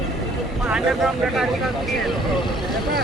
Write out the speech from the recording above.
Underground गटारी का विषय.